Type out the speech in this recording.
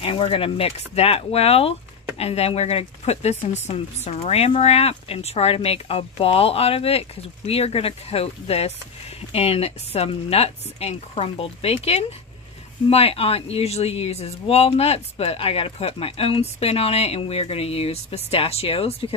And we're gonna mix that well. And then we're gonna put this in some Saran wrap and try to make a ball out of it, because we are gonna coat this in some nuts and crumbled bacon. My aunt usually uses walnuts, but I gotta put my own spin on it, and we're gonna use pistachios because